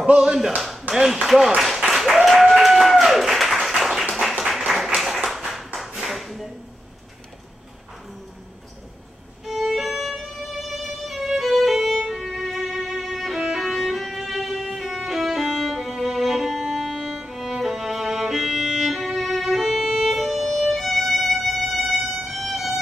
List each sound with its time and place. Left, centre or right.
0.0 s speech: centre
0.6 s speech: centre
1.9 s applause: centre
5.2 s clapping: centre
5.9 s ping: centre
9.5 s violin: centre